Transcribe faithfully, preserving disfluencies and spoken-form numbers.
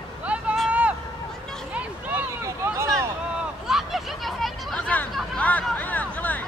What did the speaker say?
Na zem, tak, a jeden, dělej.